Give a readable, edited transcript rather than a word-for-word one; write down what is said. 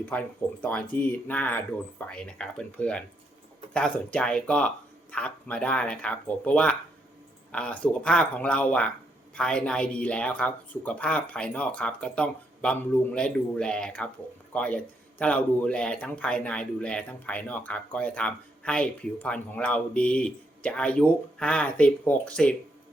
วพรรณผมตอนที่หน้าโดนไฟนะครับเพื่อนๆ ถ้าสนใจก็ทักมาได้นะครับผมเพราะว่า สุขภาพของเราอ่ะภายในดีแล้วครับ สุขภาพภายนอกครับ ก็ต้องบำรุงและดูแลครับผมก็จะถ้าเราดูแลทั้งภายในดูแลทั้งภายนอกครับ ก็จะทำให้ผิวพรรณของเราดี จะอายุ 50 60